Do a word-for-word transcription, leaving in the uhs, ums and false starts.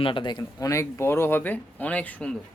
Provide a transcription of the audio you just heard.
ওড়নাটা দেখেন অনেক বড় হবে, অনেক সুন্দর।